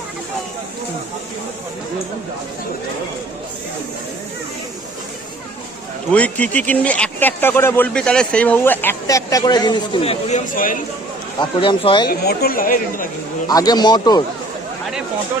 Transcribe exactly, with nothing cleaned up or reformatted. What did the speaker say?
তুই কি কি কিনবি একটা একটা করে বলবি, তাহলে সেইভাবে একটা একটা করে জিনিস কিনবি। Aquarium soil. Aquarium soil. Motor লাগে। আগে মোটর। আরে মোটর।